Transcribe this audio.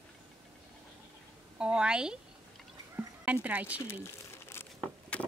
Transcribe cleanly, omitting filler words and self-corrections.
Oil and dry chili.